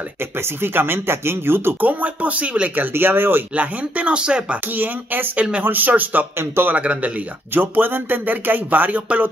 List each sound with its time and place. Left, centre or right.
0.6 s speech: right
1.9 s speech: right
2.7 s speech: right
3.5 s speech: right
4.7 s speech: right
6.3 s speech: right
6.7 s speech: right
7.5 s speech: right